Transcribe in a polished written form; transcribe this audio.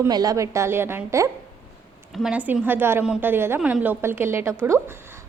ఎలా పెట్టాలి అని అంటే, మన సింహద్వారం ఉంటుంది కదా, మనం లోపలికి వెళ్ళేటప్పుడు.